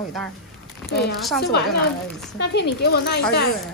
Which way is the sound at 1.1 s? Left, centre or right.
Centre.